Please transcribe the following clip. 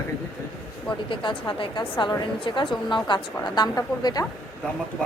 বডিতে কাজ, হাতায় কাজ, সালোয়ারের নিচে কাজ, ওড়নাও কাজ করা। দামটা পড়বে এটা? দাম মাত্র।